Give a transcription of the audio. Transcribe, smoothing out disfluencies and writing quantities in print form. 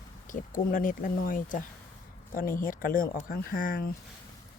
เก็บกลุ่มละนิดละหน่อยจ้ะ ตอนนี้เห็ดก็เริ่มออกห่างๆ